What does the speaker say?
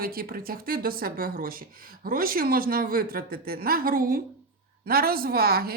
І притягти до себе гроші. Гроші можна витратити на гру, на розваги.